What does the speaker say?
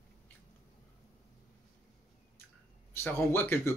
Ça renvoie quelque